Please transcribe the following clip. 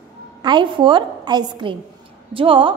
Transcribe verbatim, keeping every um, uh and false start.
I for ice cream. જો.